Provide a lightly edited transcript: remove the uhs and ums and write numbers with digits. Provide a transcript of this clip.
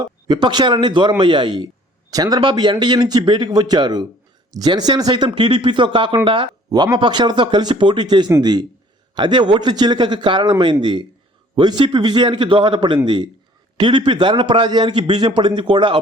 విపక్షాలన్నీ దూరమయ్యాయి. Chandrababu NDA నుంచి బయటకు వచ్చారు. జనసేన సైతం టీడీపీతో కాకుండా వామపక్షాలతో కలిసి పోటీ చేసింది. అదే ఓట్ల చీలికకు కారణమైంది. వైసీపీ విజయానికి దోహదపడింది. టీడీపీ దారుణ పరాజయానికి బీజం పడింది కూడా.